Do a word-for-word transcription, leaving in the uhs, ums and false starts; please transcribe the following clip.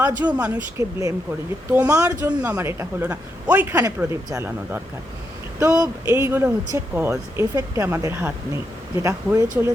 আজও মানুষকে ব্লেম করি যে তোমার জন্য আমার এটা হলো না, ওইখানে প্রদীপ জ্বালানো দরকার। তো এইগুলো হচ্ছে কজ, এফেক্টে আমাদের হাত নেই, যেটা হয়ে চলে।